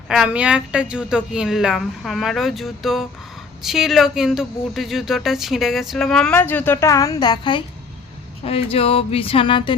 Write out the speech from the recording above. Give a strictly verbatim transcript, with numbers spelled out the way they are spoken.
আর আমিও একটা জুতো কিনলাম, আমারও জুতো ছিল কিন্তু বুট জুতোটা ছিঁড়ে গেছিলো। মাম্মা জুতোটা আন দেখাই। ওই যে ও বিছানাতে।